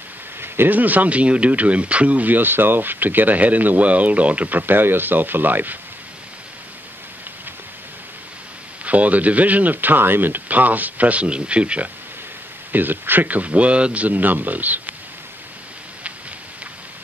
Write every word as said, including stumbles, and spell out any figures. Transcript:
It isn't something you do to improve yourself, to get ahead in the world, or to prepare yourself for life. For the division of time into past, present, and future is a trick of words and numbers.